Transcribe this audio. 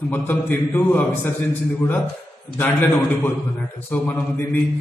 మొత్తం తింటూ ఆ విసర్జించింది కూడా దాంట్లోనే ఉండిపోతుంది అన్నట్టు. సో మనం దీన్ని